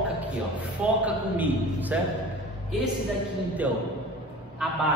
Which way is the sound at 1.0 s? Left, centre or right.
Centre.